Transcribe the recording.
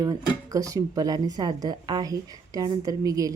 जेवण इतकं सिंपल आणि साधं आहे. त्यानंतर मी गेले.